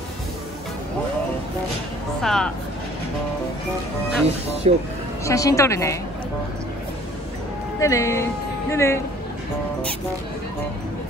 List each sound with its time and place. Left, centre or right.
2.2 s speech: centre
4.7 s speech: right
5.2 s a woman's voice: centre
7.8 s speech: centre